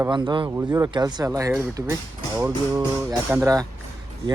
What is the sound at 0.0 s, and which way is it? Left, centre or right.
Speech, centre.